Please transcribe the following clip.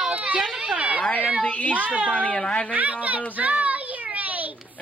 Jennifer. I am the Easter Bunny, and I laid all those eggs. All your eggs.